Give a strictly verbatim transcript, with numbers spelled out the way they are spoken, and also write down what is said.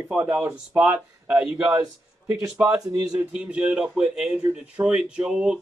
Five dollars a spot. Uh, you guys picked your spots, and these are the teams you ended up with. Andrew, Detroit, Joel,